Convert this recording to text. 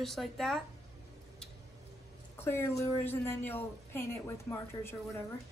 Just like that. Clear your lures and then you'll paint it with markers or whatever.